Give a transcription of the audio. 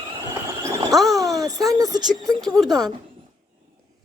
Aa, sen nasıl çıktın ki buradan?